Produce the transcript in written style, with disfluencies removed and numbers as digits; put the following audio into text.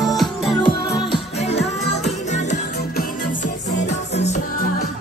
Dalawa, ay lagi na lang pinagseselosan siya.